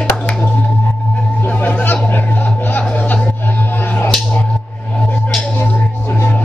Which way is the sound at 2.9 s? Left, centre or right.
Left.